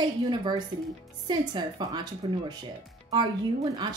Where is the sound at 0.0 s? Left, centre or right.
Centre.